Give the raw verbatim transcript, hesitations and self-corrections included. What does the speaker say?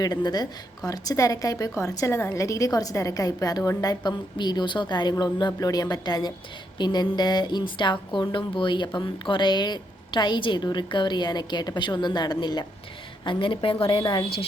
ഇടുന്നത്. കുറച്ച് തിരക്കായിപ്പോയി, കുറച്ചല്ല, നല്ല രീതിയിൽ കുറച്ച് തിരക്കായിപ്പോയി. അതുകൊണ്ടാണ് ഇപ്പം വീഡിയോസോ കാര്യങ്ങളോ ഒന്നും അപ്ലോഡ് ചെയ്യാൻ പറ്റാഞ്ഞത്. പിന്നെ എന്റെ ഇൻസ്റ്റാ അക്കൗണ്ടും പോയി. അപ്പം കുറേ ട്രൈ ചെയ്തു റിക്കവർ ചെയ്യാനൊക്കെ ആയിട്ട്, പക്ഷെ ഒന്നും നടന്നില്ല. അങ്ങനെ ഇപ്പം ഞാൻ കുറേ നാളിന് ശേഷം.